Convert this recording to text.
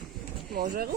Może.